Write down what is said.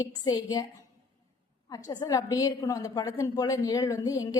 Click செய்க. அச்சசல் அப்படியே இருக்கணும். அந்த படத்தின் போல நிழல் வந்து எங்கே